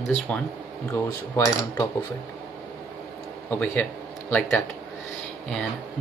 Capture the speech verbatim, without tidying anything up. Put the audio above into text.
This one goes right on top of it over here like that. And